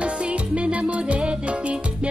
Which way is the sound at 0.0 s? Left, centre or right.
Right.